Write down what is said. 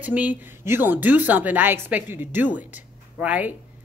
To me, you're going to do something, I expect you to do it, right?